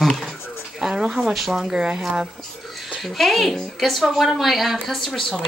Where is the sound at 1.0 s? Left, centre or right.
Right.